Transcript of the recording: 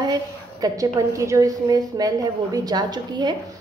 है, कच्चेपन की जो इसमें स्मेल है वो भी जा चुकी है।